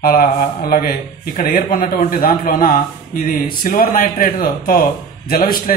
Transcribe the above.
అలాగే ఇక్కడ ఏర్పడినటువంటి దాంట్లోన ఇది సిల్వర్ నైట్రేట్తో జల